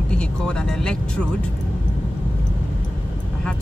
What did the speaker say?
He called an electrode. I had